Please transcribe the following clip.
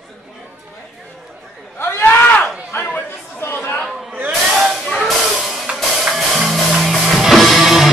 Oh yeah! I know what this is all about. Yeah!